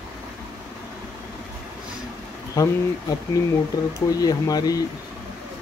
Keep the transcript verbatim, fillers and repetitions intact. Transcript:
हम अपनी मोटर को, ये हमारी।